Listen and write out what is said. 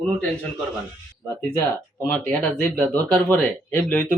কোনো টেনশন করবা না ভাতিজা, তোমার টেয়াটা যেবলা দরকার পড়ে এবলাই তুমি।